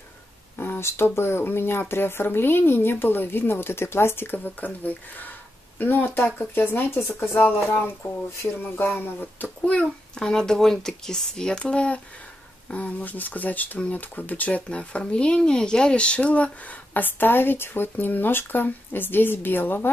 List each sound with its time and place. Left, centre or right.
0.6 s speech: left
7.3 s a child's voice: left